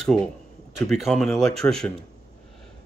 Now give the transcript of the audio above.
School to become an electrician.